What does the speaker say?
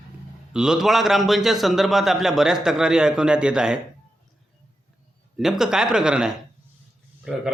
लोतवाडा ग्रामपंचायत संदर्भात आपल्या बऱ्याच तक्रारी ऐकवण्यात येत आहेत. नेमकं काय प्रकरण आहे?